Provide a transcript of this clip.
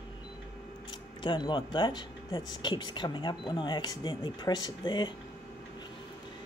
Don't like that. That keeps coming up when I accidentally press it there.